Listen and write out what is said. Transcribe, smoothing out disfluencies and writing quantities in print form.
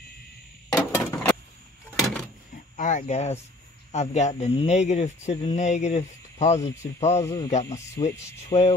Alright guys, I've got the negative to the negative, the positive to the positive. I've got my switch 12.